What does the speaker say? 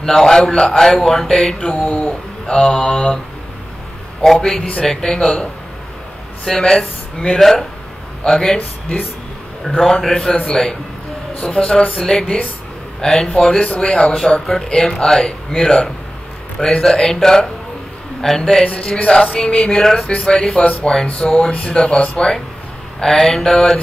Now I wanted to copy this rectangle same as mirror against this drawn reference line. So first of all select this, and for this we have a shortcut MI, mirror. Press the enter, and the system is asking me mirror, specify the first point. So this is the first point, and this